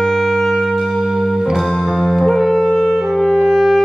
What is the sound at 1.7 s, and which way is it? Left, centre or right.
Music, centre.